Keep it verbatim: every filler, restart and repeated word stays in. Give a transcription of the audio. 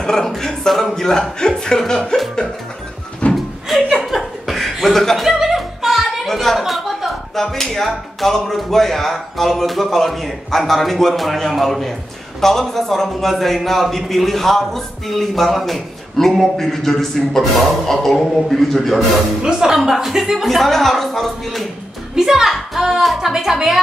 Serem, serem gila. Serem. Betul kan? Iya bener. Kalau ada ini Bentar. Kalau foto. Tapi nih ya, kalau menurut gua ya, kalau menurut gua kalau nih antara nih gua mau nanya sama lu nih. Kalau misalnya seorang Bunga Zainal dipilih, harus pilih banget nih. Lu mau pilih jadi simpenan atau lu mau pilih jadi ani-ani? Lu serem banget sih. Misalnya harus harus pilih. Bisa nggak uh, cabe-cabean?